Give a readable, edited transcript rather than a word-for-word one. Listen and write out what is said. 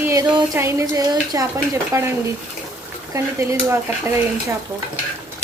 ఏదో చైనీస్ ఏదో చేప అని చెప్పాడండి, కానీ తెలియదు కరెక్ట్గా ఏం చేప.